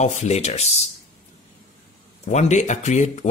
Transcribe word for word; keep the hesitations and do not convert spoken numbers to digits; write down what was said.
Of letters. One day I create.